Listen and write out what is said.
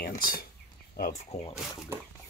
Of coolant, which will good.